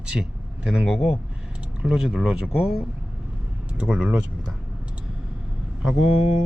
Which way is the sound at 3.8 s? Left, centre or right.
Right.